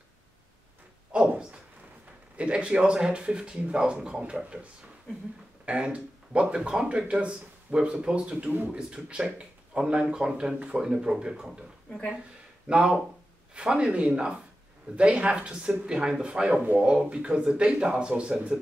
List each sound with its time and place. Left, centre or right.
1.1 s a sound: centre
2.3 s speech: right
5.7 s speech: right
12.6 s speech: centre